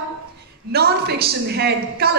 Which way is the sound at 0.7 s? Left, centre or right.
Right.